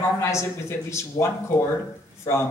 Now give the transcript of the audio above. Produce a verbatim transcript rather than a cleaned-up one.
Harmonize it with at least one chord from